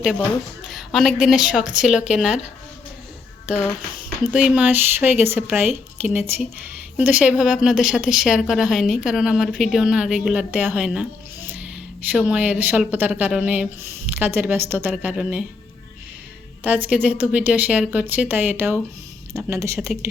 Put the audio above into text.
Table অনেক দিনের শখ ছিল কেনার, তো 2 মাস হয়ে গেছে প্রায় কিনেছি, কিন্তু সেইভাবে আপনাদের সাথে শেয়ার করা হয়নি, কারণ আমার ভিডিও না রেগুলার দেওয়া হয় না, সময়ের স্বল্পতার কারণে, কাজের ব্যস্ততার কারণে। তো আজকে যেহেতু ভিডিও শেয়ার করছি, তাই এটাও আপনাদের সাথে একটু।